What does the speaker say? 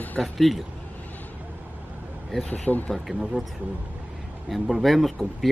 Castillo. Esos son para que nosotros envolvemos con piel.